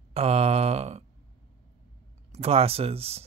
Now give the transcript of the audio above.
glasses.